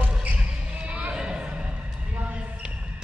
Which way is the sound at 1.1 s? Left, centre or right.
Right.